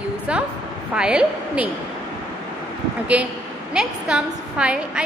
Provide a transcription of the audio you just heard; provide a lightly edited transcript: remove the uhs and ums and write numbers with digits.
Use of file name. Okay, next comes file.